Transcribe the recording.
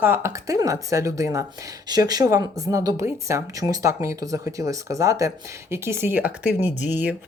Активна ця людина, що якщо вам знадобиться, чомусь так мені тут захотілося сказати, якісь її активні дії.